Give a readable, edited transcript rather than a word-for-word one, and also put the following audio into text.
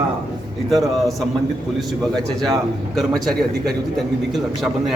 इतर संबंधित पोलीस विभागाच्या ज्या कर्मचारी अधिकारी होते त्यांनी देखील रक्षाबंधन.